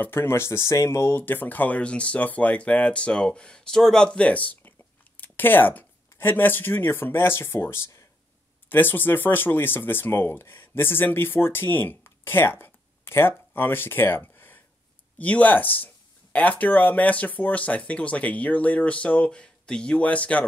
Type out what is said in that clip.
Of pretty much the same mold, different colors and stuff like that. So, story about this. Cab, Headmaster Jr. from Masterforce. This was their first release of this mold. This is MB14. Cap. Cap, homage to Cab. US. After Masterforce, I think it was like a year later or so, the US got a